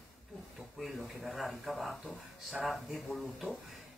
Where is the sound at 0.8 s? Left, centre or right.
Centre.